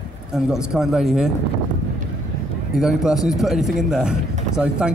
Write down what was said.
And we've got this kind lady here. You're the only person who's put anything in there. So thank